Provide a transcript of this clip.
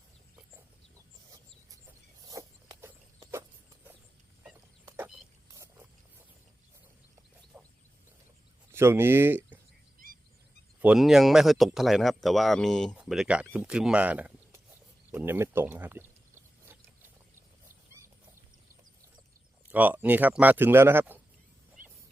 ช่วงนี้ ฝนยังไม่ค่อยตกเท่าไหร่นะครับ แต่ว่ามีบรรยากาศครึ้มๆมานะครับ ฝนยังไม่ตกนะครับ ก็นี่ครับมาถึงแล้วนะครับ